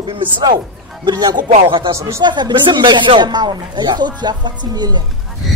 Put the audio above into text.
Obi mesrɛ wo, mede Nyankopɔn a ɔkata soro so mese mɛhwɛ wo. Ɛyɛ sɛ wotua 40 million.